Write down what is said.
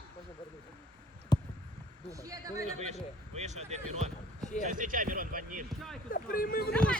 Можна вернути. Думай, коли Выше, выше один, Мирон. Ще. Встречай, Мирон, Вань, ниже. Та прийми в.